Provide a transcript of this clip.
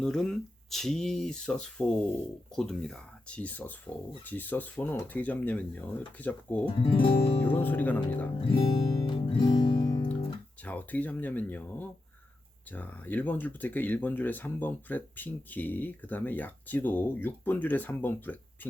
오늘은 G sus4 코드입니다. G sus4. G sus4는 어떻게 잡냐면요. 이렇게 잡고 이런 소리가 납니다. 자, 어떻게 잡냐면요. 자, 1번 줄부터 1번 줄에 3번 fret pinky, 그 다음에 약지도 6번 줄에 3번 fret.